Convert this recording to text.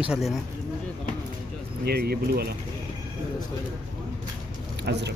सा लेना? ये ब्लू वाला, अजरक।